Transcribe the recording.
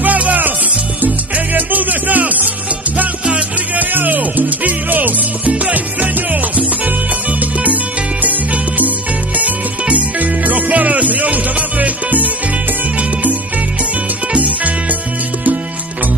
Palmas, en el mundo estás. Canta Enrique Delgado y los Treceños. Los coros del señor Bustamante.